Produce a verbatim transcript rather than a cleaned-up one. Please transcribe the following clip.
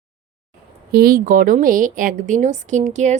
এই গরমে একদিনও স্কিন কেয়ার।